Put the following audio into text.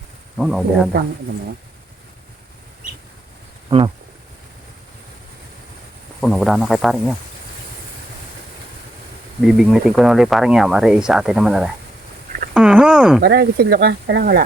No, no, biyada. Ano mo? Ano? Ako, nawala na kay paring niya. Bibingwitin ko na ulit paring niya. Are, sa atin naman, are. Para gisilyo ka. Wala, wala.